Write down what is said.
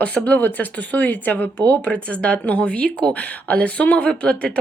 Особливо це стосується ВПО працездатного віку, але сума виплати.